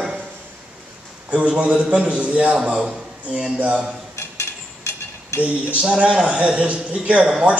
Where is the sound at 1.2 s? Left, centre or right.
Right.